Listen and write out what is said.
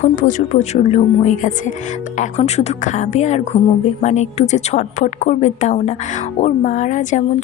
এখন প্রচুর প্রচুর লোম হয়ে গেছে। তো এখন শুধু খাবে আর ঘুমোবে, মানে একটু যে ছটফট করবে তাও না। ওর মারা যেমন।